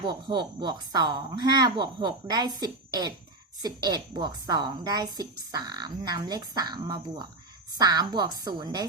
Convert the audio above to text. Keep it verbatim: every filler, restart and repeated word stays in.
บวกหกบวกสอง ห้าบวกหกได้ สิบเอ็ด สิบเอ็ดบวกสองได้ สิบสามนำเลขสามมาบวกสามบวกศูนย์ได้